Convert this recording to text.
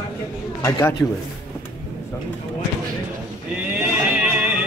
I got you, Liz.